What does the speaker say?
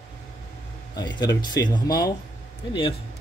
Aí, 0,26 normal. Beleza.